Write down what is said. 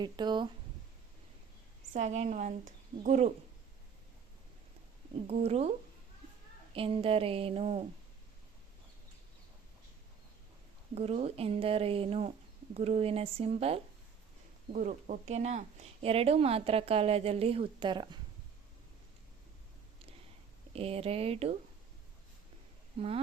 Second one ಗುರು. ಗುರು ಎಂದರೇನು? ಗುರು ಎಂದರೇನು? ಗುರುವಿನ ಸಿಂಬಲ್ ಗುರು. ಓಕೆನಾ? ಎರಡು ಮಾತ್ರ ಕಾಲದಲ್ಲಿ ಉತ್ತರ. ಎರಡು.